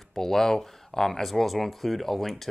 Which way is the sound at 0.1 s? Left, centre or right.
Centre.